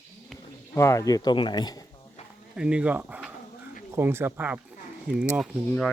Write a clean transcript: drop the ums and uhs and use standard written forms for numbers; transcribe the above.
ว่าอยู่ตรงไหน อันนี้ก็ คงสภาพหินงอกหินย้อย